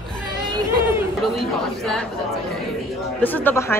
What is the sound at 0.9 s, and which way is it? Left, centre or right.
A man's voice, centre.